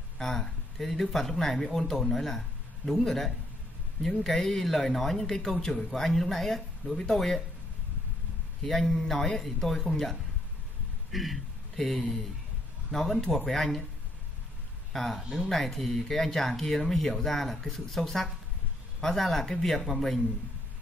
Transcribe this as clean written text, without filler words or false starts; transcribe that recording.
Thế thì Đức Phật lúc này mới ôn tồn nói là đúng rồi đấy, những cái lời nói, những cái câu chửi của anh lúc nãy ấy, đối với tôi ấy, thì anh nói ấy, thì tôi không nhận, thì nó vẫn thuộc về anh ấy. Đến lúc này thì cái anh chàng kia nó mới hiểu ra là cái sự sâu sắc. Hóa ra là cái việc mà mình